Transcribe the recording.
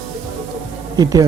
इथे.